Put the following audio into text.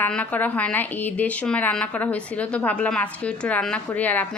রান্না করা হয় না, ঈদের সময় রান্না করা হয়েছিল, তো ভাবলাম আজকেও একটু রান্না করি। আর আপনি।